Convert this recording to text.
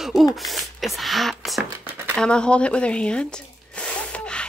Ooh, it's hot. Emma, hold it with her hand.